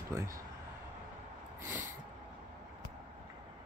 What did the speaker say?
Please.